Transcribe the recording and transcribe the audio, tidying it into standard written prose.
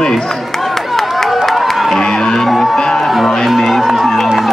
Place. And with that, Ryan Mays is now into